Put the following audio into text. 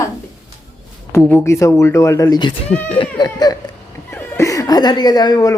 পুপু কি সব উল্টো পাল্টা লিখেছে। আচ্ছা ঠিক আছে, আমি বলবো।